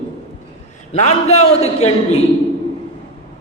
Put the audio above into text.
நான்காவது கேள்வி.